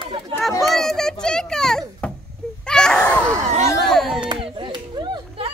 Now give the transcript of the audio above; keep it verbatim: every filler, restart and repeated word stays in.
¡Apúrense, chicas! ¡Ah!